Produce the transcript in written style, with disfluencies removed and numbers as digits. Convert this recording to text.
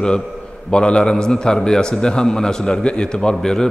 Bolalarimizni tarbiyasida ham mana shularga e'tibor berib.